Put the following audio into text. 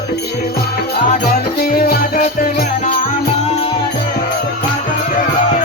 ढोलकी वाजते वनामध्ये, वाजते.